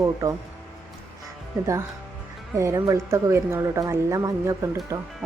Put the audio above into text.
കേട്ടോ. ഇതാ നേരം വെളുത്തൊക്കെ വരുന്നുള്ളൂ കേട്ടോ. നല്ല മഞ്ഞൊക്കെ ഉണ്ട് കേട്ടോ.